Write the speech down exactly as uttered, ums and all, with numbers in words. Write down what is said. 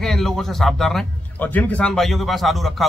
इन लोगों से सावधान रहें। और जिन किसान भाइयों के पास आलू रखा।